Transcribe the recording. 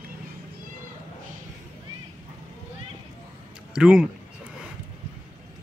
Room.